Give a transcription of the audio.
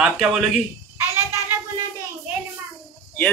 आप क्या बोलोगी? अल्लाह ताला गुनाह देंगे। ये।